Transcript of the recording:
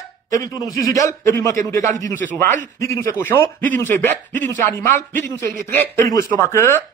Et puis tout nous zizigel, et puis il manque nous dégâts, il dit nous c'est sauvage, il dit nous c'est cochon, il dit nous c'est bête, il dit nous c'est animal, il dit nous c'est illettré, et puis nous estomaqueux.